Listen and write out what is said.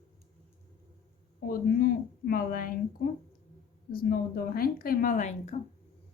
Одну маленьку, знову довгенька і маленька.